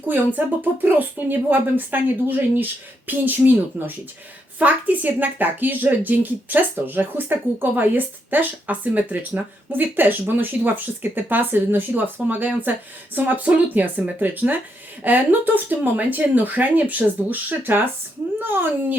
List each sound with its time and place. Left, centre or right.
0.3 s a woman's voice: right